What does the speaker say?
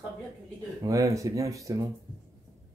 Sera bien tous les deux. Ouais, mais c'est bien justement.